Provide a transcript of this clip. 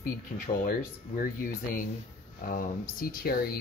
Speed controllers. We're using CTRE